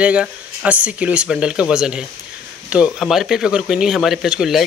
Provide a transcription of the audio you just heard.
रहेगा। 80 किलो इस बंडल का वज़न है। तो हमारे पेज पर अगर कोई नहीं, हमारे पेज को लाइक।